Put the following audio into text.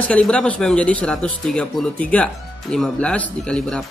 Kali berapa supaya menjadi 133? 15 dikali berapa?